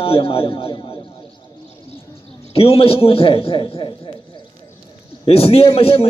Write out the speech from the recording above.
हमारी क्यों मशकूक है? इसलिए मशकूक।